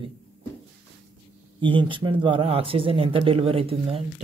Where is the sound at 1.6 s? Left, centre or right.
Centre.